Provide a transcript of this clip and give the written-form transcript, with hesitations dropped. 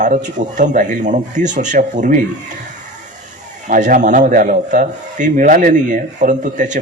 फारच उत्तम राहील म्हणून 30 वर्षापूर्वी माझ्या मनामध्ये आला होता. ते मिळाले नाही आहे, परंतु त्याचे.